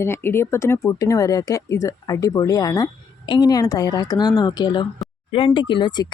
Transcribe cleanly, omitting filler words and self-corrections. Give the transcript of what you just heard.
ഇടിയപ്പത്തിന് പുട്ടിന് വരെയൊക്കെ ഇത് അടിപൊളിയാണ്. എങ്ങനെയാണ് തയ്യാറാക്കുന്നതെന്ന് നോക്കിയാലോ. 2 കിലോ ചിക്കൻ.